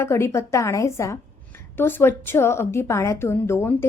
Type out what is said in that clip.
कढीपत्ता आणायचा, तो स्वच्छ अगदी पाण्यातून 2 ते